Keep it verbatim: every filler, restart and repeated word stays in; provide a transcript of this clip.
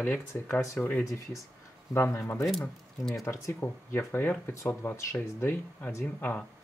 Коллекции Casio Edifice. Данная модель имеет артикул E F R пятьсот двадцать шесть D один A.